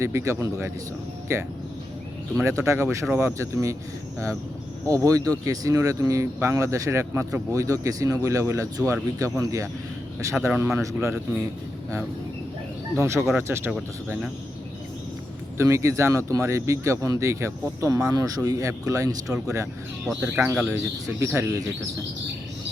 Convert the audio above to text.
বিজ্ঞাপন ঢুকাই দিছো কে? তোমার এত টাকা পয়সার অভাব যে তুমি অবৈধ ক্যাসিনোরে তুমি বাংলাদেশের একমাত্র বৈধ ক্যাসিনো বইলা বইলা জুয়ার বিজ্ঞাপন দিয়া সাধারণ মানুষগুলারে তুমি ধ্বংস করার চেষ্টা করতেছো, তাই না? তুমি কি জানো তোমার এই বিজ্ঞাপন দেখে কত মানুষ ওই অ্যাপগুলো ইনস্টল করে পথের কাঙ্গাল হয়ে যেতেছে, ভিখারি হয়ে যেতেছে?